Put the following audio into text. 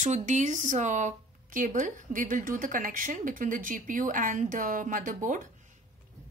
Through these cable, we will do the connection between the GPU and the motherboard.